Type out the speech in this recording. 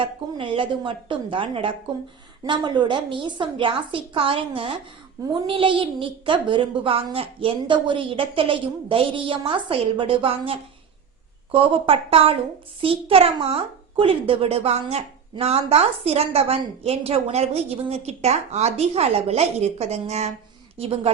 நடக்கும், நல்லது மட்டும்தான் நடக்கும். நம்மளோட மேசம் ராசிக்காரங்க முன்னிலையில் நிற்க விரும்புவாங்க. எந்த ஒரு இடத்துலையும் தைரியமா செயல்படுவாங்க. கோபப்பட்டாலும் சீக்கிரமா குளிர்ந்து விடுவாங்க. நான் தான் சிறந்தவன் என்ற உணர்வு இவங்க கிட்ட அதிக அளவுல இருக்குதுங்க. இவங்க.